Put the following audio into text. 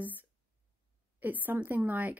It's something like